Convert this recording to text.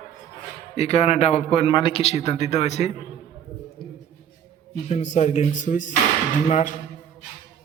এই কারণে double point মালিককে সিদ্ধান্ত দিতে হয়েছে। এখানে 4 gang switch, dimmer.